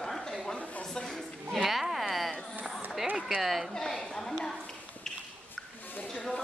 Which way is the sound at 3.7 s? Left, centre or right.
Centre.